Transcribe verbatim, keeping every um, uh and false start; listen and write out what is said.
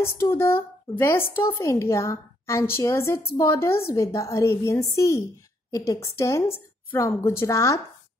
To the west of India and shares its borders with the Arabian Sea. It extends from Gujarat.